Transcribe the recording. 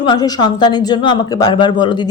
মানুষের সন্তানের জন্য আমাকে বারবার বলো দিদি।